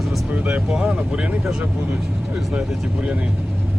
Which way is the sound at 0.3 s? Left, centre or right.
Right.